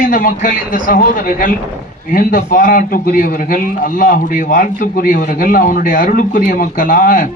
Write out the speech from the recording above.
இந்த மக்கள், இந்த சகோதரர்கள் மிகுந்த பாராட்டுக்குரியவர்கள், அல்லாஹுடைய வாழ்த்துக்குரியவர்கள், அவனுடைய அருளுக்குரிய மக்களாக.